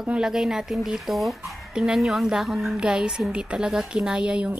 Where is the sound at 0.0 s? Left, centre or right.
Centre.